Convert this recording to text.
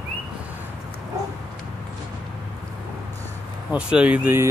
I'll show you the